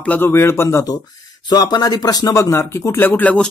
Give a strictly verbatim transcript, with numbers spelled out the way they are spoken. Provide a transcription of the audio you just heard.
आपला जो वेळ पण जातो. सो आपण आधी प्रश्न बघणार की कुठल्या कुठल्या गोष्टी.